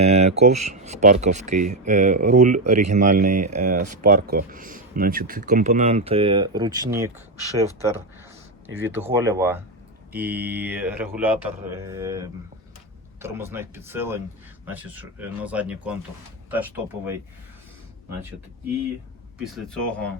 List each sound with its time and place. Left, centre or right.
0.0 s a sound: right
0.6 s speech: right
8.6 s speech: right
9.1 s speech: centre
19.4 s speech: centre